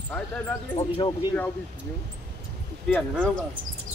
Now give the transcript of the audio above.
Vai terminar de Ó, de João, esfriar o bichinho. Esfria não, cara.